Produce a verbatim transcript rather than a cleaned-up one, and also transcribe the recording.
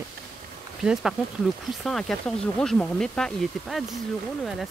Punaise, par contre, le coussin à quatorze euros, je m'en remets pas. Il était pas à dix euros le à la